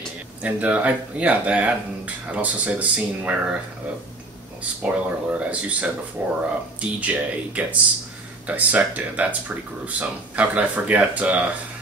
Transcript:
And that, and I'd also say the scene where, spoiler alert, as you said before, DJ gets dissected. That's pretty gruesome. How could I forget?